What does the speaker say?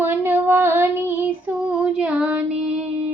મનવાની શું જાણે.